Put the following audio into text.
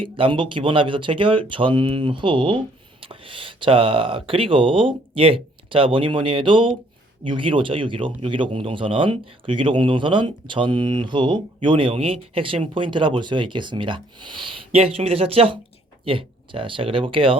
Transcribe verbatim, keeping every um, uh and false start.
남북 기본합의서 체결 전후. 자, 그리고 예. 자, 뭐니 뭐니 해도 육일오죠. 육일오. 육일오 공동선언. 그 육일오 공동선언 전후 요 내용이 핵심 포인트라 볼 수가 있겠습니다. 예, 준비되셨죠? 예. 자, 시작을 해볼게요.